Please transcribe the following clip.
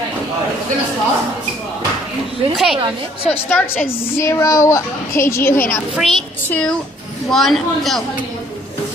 Okay, so it starts at 0 kg. Okay, now 3, 2, 1, go.